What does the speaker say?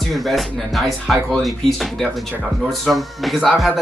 To invest in a nice high quality piece, you can definitely check out Nordstrom, because I've had that